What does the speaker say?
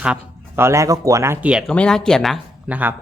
ครับ ตอนแรกก็กลัวน่าเกลียดก็ไม่น่าเกลียดนะครับ